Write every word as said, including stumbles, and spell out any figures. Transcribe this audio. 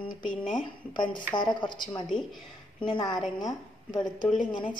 പിന്നെ പഞ്ചസാര കുറച്ച് മതി. പിന്നെ നാരങ്ങ, വെളുത്തുള്ളി ഇങ്ങനെ.